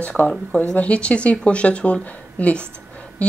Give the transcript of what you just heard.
کار می‌کنید و هیچ چیزی پشتتون نیست.